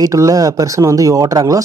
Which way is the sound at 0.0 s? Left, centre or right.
Right.